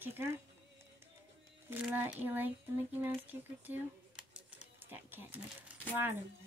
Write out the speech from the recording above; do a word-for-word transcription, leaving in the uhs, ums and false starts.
Kicker. You like you like the Mickey Mouse kicker too? Got catnip. A lot of